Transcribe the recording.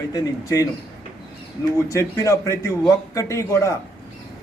అయితే నేను చేయను. నువ్వు చెప్పిన ప్రతి ఒక్కటి కూడా.